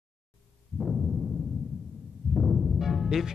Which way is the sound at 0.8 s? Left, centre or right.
Centre.